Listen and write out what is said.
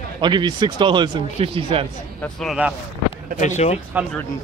I'll give you $6.50. That's not enough. That's only 600.